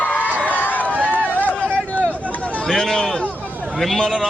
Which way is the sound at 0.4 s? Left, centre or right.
Left.